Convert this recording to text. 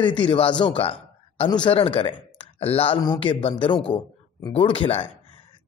रीति रिवाजों का अनुसरण करें। लाल मुंह के बंदरों को गुड़ खिलाएं।